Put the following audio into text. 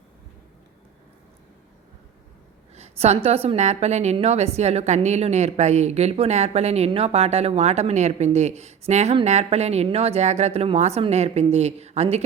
సంతోషం నేర్పలేని ఎన్నో విషయాలు కన్నీళ్లు నేర్పాయి. గెలుపు నేర్పలేని ఎన్నో పాఠాలు ఓటమి నేర్పింది. స్నేహం నేర్పలేని ఎన్నో జాగ్రత్తలు మోసం నేర్పింది. అందుకే.